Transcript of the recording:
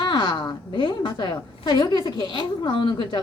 네, 맞아요. 자, 여기에서 계속 나오는 글자가.